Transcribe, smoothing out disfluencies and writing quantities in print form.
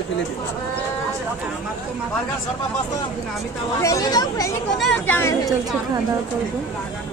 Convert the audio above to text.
চলছে খাওয়া দাওয়া করবো।